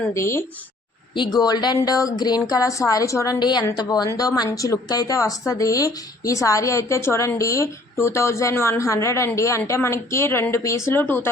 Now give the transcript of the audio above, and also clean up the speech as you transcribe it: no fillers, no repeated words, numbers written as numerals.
ఉంది. ఈ gold and green colour sari చూడండి ఎంత బాగుందో, మంచి లుక్ అయితే వస్తుంది. ఈ సారీ అయితే చూడండి 2100 అండి. అంటే మనకి రెండు పీసులు టూ.